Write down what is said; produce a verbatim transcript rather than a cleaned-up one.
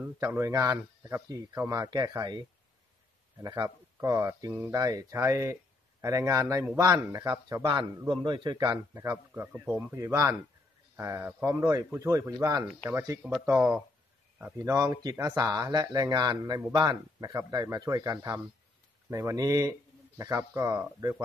จากหน่วยงานนะครับที่เข้ามาแก้ไข นะครับ ก็จึงได้ใช้แรงงานในหมู่บ้านนะครับ ชาวบ้านร่วมด้วยช่วยกันนะครับกับผมผู้ใหญ่บ้าน พร้อมด้วยผู้ช่วยผู้ใหญ่บ้านสมาชิกอบต พี่น้องจิตอาสาและแรงงานในหมู่บ้านนะครับ ได้มาช่วยกันทำ ในวันนี้นะครับ ก็ด้วยความ